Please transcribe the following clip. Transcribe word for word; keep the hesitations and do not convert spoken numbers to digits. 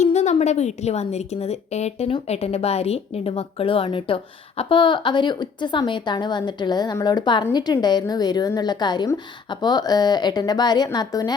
ഇന്ന് നമ്മുടെ വീട്ടിൽ വന്നിരിക്കുന്നത് ഏട്ടനും ഏട്ടന്റെ ഭാര്യയും രണ്ട് മക്കളുമാണ് കേട്ടോ. അപ്പോൾ അവർ ഉച്ച സമയത്താണ് വന്നിട്ടുള്ളത്. നമ്മളോട് പറഞ്ഞിട്ടുണ്ടായിരുന്നു വരുമെന്നുള്ള കാര്യം. അപ്പോൾ ഏട്ടന്റെ ഭാര്യ നാത്തൂനെ.